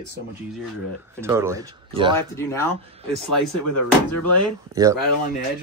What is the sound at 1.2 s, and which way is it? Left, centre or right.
Speech, centre.